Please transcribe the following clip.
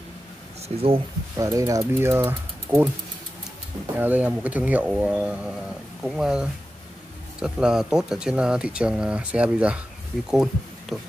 Seizo. Và đây là bia Côn. Đây là một cái thương hiệu cũng rất là tốt ở trên thị trường xe bây giờ, bia Côn.